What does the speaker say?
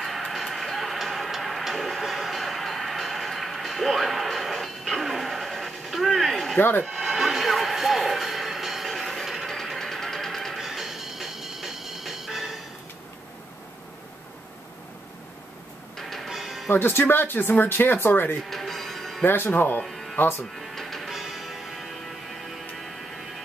1, 2, 3. Got it. 3 count ball. Oh, just two matches and we're champs already. Nash and Hall. Awesome.